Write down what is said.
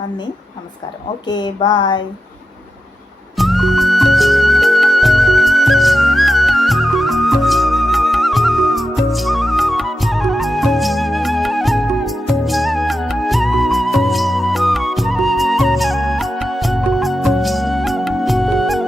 നന്ദി, നമസ്കാരം. Okay, bye.